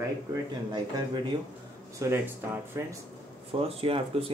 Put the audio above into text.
Subscribe to it and like our video. So let's start friends. First you have to see.